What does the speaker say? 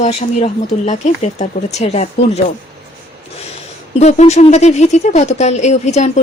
আসামি রহমতুল্লাহকে গ্রেফতার করেছে র্যাব 15। গোপন সংবাদের ভিত্তিতে গতকাল এই অভিযান